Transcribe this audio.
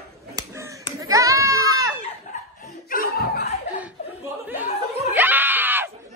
Go! Yes!